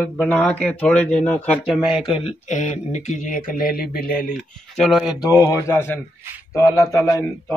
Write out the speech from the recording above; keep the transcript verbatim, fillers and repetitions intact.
बना के थोड़े जे ना खर्चे में एक निक्की जी एक ले ली भी ले ली, चलो ये दो हो जासन। तो अल्लाह ताला।